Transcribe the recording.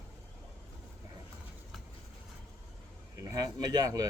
เห็นไหมฮะไม่ยากเลย